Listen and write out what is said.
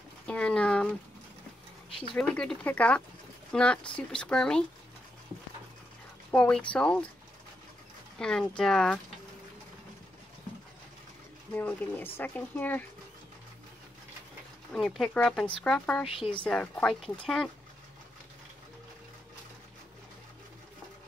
And she's really good to pick up. Not super squirmy. 4 weeks old. And will give me a second here. When you pick her up and scruff her, she's quite content.